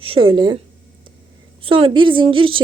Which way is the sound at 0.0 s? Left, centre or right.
Right.